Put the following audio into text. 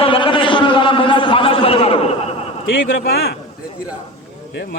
వెంకటేశ్వర గారు మైనాస్ మాదాస్పల్లి వారు. తీ గురప్ప.